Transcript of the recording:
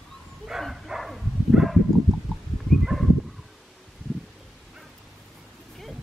Good.